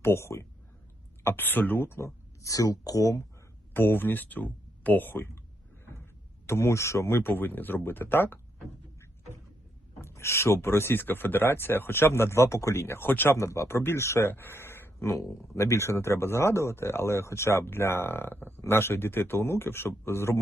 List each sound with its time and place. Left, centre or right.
0.0 s speech: left
3.8 s speech: left
6.5 s speech: left
10.0 s speech: left
13.3 s speech: left